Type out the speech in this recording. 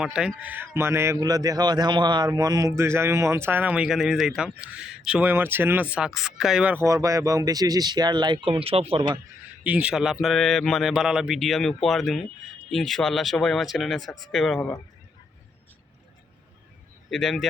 Time মানে এগুলো দেখা বাদে আমার মন মুগ্ধ হয়েছে। আমি মন চায় না আমি এখানে আমি যাইতাম। সবাই আমার চ্যানেল সাবস্ক্রাইবার করবা এবং বেশি বেশি share, like, comment সব করবা। ইনশাল্লাহ আপনারা মানে ভালো ভিডিও আমি উপহার দিব ইনশাল্লাহ। সবাই আমার চ্যানেলে সাবস্ক্রাইবার হবা। এটা আমি।